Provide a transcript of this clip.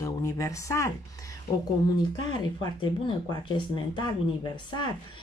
Universal, o comunicare foarte bună cu acest mental universal.